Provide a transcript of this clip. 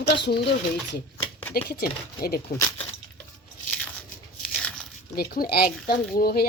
কতটা সুন্দর হয়েছে দেখেছেন? এই দেখুন, দেখুন একদম গুঁড়ো হয়ে।